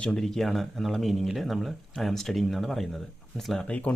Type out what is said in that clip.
പഠിച്ചുകൊണ്ടിരിക്കുകയാണ് എന്നുള്ള മീനിങ്ങിൽ നമ്മൾ I am studying എന്നാണ് പറയുന്നത്. മനസ്സിലായോ? അപ്പോൾ ഈ